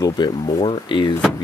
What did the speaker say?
Little bit more is